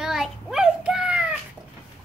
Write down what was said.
Like, wake up!